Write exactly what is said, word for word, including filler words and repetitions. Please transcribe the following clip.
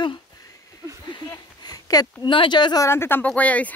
Que no he hecho desodorante tampoco ella dice.